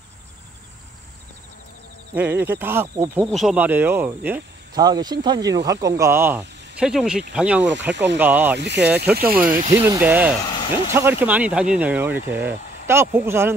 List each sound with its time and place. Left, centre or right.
2.1 s speech: centre
8.5 s speech: right
9.2 s speech: centre